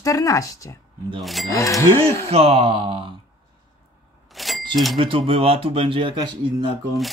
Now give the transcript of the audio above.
14. Dobra. Dycha! Czyżby tu była? Tu będzie jakaś inna.